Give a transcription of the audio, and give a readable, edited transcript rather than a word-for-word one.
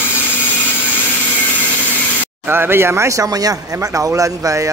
Rồi bây giờ máy xong rồi nha, em bắt đầu lên về.